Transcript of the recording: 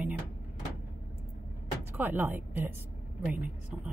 It's quite light, but it's raining. It's not like.